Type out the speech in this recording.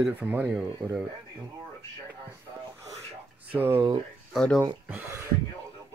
Did it for money or whatever. So I don't.